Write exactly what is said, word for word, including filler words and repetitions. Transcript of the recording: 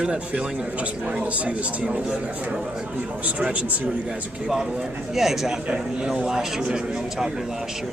That feeling of just wanting to see this team together for you know a stretch and see what you guys are capable of? Yeah, exactly. I mean, you know, last year, you know, we talked about last year.